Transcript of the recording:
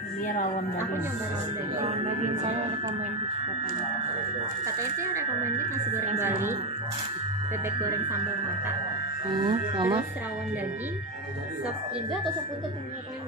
Ini rawon daging. Aku nyoba rawon daging. Rawon daging saya recommended katanya. Katanya itu yang recommended nasi goreng Bali, bebek goreng sambal matah, Sama terus rawon daging, sop iga atau sop buntut yang recommended.